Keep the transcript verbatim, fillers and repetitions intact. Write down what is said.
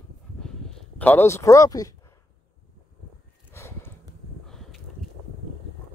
Caught us a crappie.